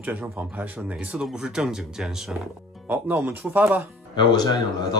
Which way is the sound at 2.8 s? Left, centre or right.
Right.